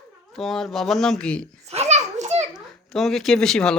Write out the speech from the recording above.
তোমার বাবার নাম কি? তোমাকে কে বেশি ভালো?